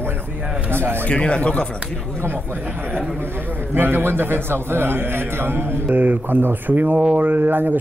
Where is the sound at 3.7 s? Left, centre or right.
Right.